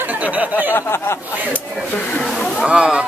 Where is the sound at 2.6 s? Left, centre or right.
Centre.